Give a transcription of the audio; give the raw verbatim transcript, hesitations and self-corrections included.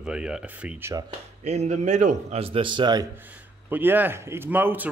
A, uh, a feature in the middle, as they say. But yeah, it's motor.